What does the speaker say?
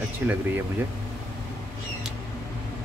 अच्छी लग रही है मुझे।